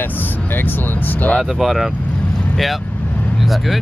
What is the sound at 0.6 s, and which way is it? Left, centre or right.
Speech, left.